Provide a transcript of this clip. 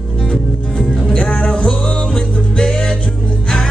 I've got a home with a bedroom.